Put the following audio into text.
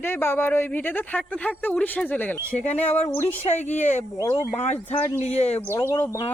বাবার ওই ভিটেতে থাকতে থাকতে উড়িষ্যায় চলে গেল। সেখানে আবার উড়িষ্যায় গিয়ে বড় বাঁশ ঝাড় নিয়ে বড় বড় বাঁশ।